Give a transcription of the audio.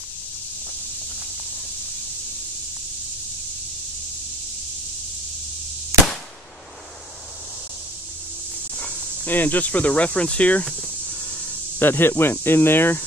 And just for the reference here, that hit went in there.